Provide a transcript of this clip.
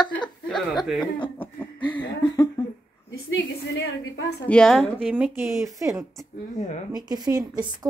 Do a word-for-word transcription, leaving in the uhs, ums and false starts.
Eller någonting. Det är snyggt, det är det passar. Ja, det är mycket fint. Ja. Mycket fint.